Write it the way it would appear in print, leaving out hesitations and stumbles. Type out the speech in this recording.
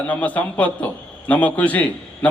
ನಮ್ಮ ಸಂಪತ್ತು, ನಮ್ಮ ಖುಷಿ.